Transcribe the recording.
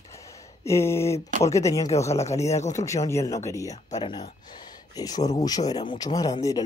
Porque tenían que bajar la calidad de construcción y él no quería, para nada. Su orgullo era mucho más grande, era